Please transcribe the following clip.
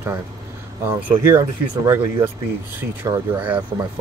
times. So here I'm just using a regular USB-C charger I have for my phone.